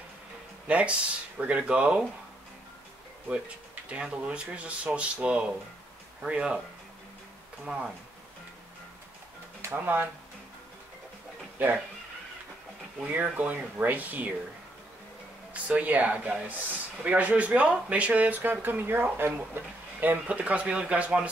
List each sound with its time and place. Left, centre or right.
0.7 s speech: centre
3.3 s speech: centre
7.6 s speech: centre
9.7 s speech: right
11.6 s speech: right
13.1 s speech: right
15.5 s speech: right